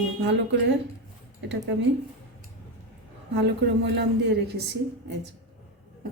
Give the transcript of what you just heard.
ভালো করে এটাকে আমি ভালো করে ময়লাম দিয়ে রেখেছি। এই যে।